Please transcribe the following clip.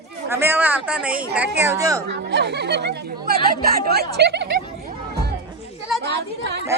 અમે હવે આવતા નહીં. કાકી, આવજો. બધા કાઢવા છે.